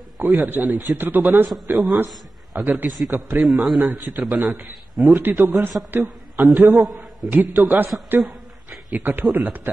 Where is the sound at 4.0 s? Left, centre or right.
Right.